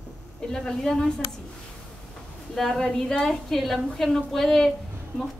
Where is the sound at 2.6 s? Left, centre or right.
Centre.